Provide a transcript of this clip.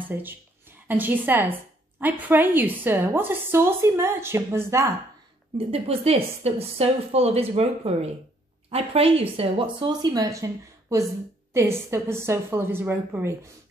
Message. And she says, I pray you, sir, what a saucy merchant was that? That was this that was so full of his ropery? I pray you, sir, what saucy merchant was this that was so full of his ropery?